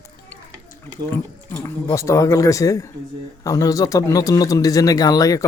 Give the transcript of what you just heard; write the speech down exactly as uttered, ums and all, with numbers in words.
বস্তা পাগল গেছে। আপনার যত নতুন নতুন ডিজাইনের গান লাগে।